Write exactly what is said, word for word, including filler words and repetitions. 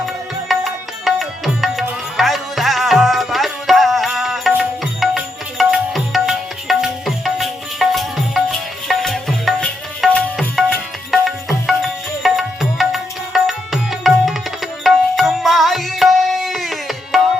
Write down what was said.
வருதா வருதா. மாயிலே.